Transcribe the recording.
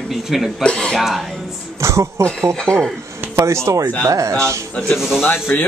Between a bunch of guys. Funny story, Bash. Sounds about a typical night for you.